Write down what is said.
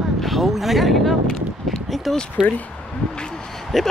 Oh yeah. Ain't those pretty? They